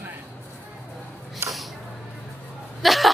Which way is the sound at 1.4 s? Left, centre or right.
Right.